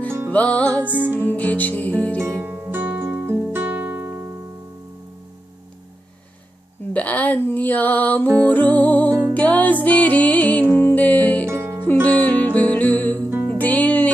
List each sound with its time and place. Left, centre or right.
0.3 s music: left
0.9 s music: right
1.3 s music: left
2.4 s music: right
6.9 s music: left
11.4 s music: right
12.0 s music: centre